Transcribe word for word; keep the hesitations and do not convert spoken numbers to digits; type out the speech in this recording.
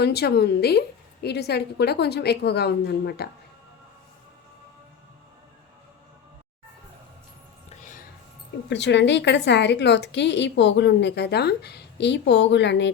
కొంచెం ఉంది, ఇటు సైడ్కి కూడా కొంచెం ఎక్కువగా ఉందన్నమాట. ఇప్పుడు చూడండి, ఇక్కడ శారీ క్లాత్కి ఈ పోగులు ఉన్నాయి కదా, ఈ పోగులు అనేవి.